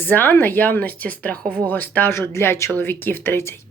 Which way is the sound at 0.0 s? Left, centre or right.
Left.